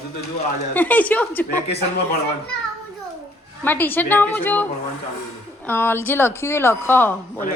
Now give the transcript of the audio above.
તો જો આજ જો જો. વેકેશનમાં ભણવાનું. મારા ટી શર્ટ ના હું જો. ભણવાનું ચાલુ છે. જે લખ્યું એ લખો, બોલો.